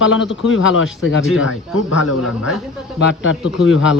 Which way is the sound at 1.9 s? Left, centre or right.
Left.